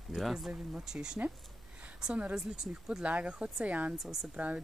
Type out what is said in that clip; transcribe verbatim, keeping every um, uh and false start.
Ja. Tukaj zdaj vidimo češnje. So na različnih podlagah, od sejancev, se pravi,